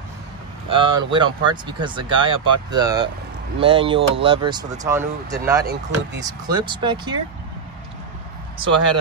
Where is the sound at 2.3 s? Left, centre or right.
Right.